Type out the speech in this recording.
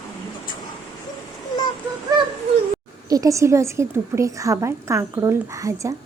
এটা ছিল আজকে দুপুরে খাবার, কাঁকরোল ভাজা।